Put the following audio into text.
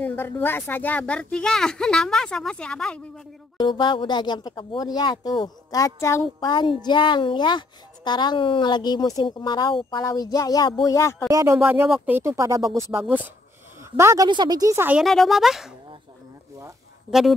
Berdua saja, bertiga nambah sama si Abah, ibu-ibu yang di rumah. Rumah udah nyampe kebun ya, tuh kacang panjang ya. Sekarang lagi musim kemarau palawija ya Bu ya. Ya dombanya waktu itu pada bagus-bagus. Bah, gaduh sabiji saayana domba bah? Gaduh.